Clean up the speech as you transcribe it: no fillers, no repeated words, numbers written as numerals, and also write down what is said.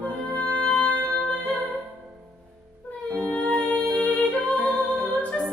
Liei dolce.